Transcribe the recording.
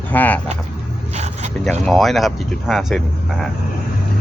7.5 นะครับ เป็นอย่างน้อยนะครับ 7.5 เซนนะฮะ